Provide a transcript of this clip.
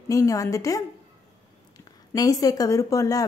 நீங்கள் வந்துட்டு நெய் சேர்க்க விருப்பம் இல்லை.